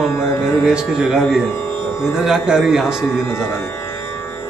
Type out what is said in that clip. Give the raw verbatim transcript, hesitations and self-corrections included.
मेरे रेस की जगह भी है, तो इधर जाके अरे यहाँ से ये नज़ारा दिखता है।